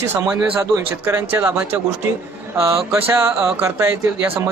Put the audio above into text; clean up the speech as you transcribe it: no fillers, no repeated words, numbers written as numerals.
समन्वय साधून शेतकऱ्यांच्या लाभाच्या गोष्टी कशा करता येतील या संबंधित.